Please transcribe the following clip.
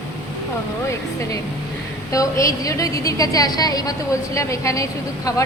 ওহো, এক্সেলেন্ট। তো এই জন্যই দিদির কাছে আসা। এইমাত্র বলছিলাম এখানে শুধু খাবার।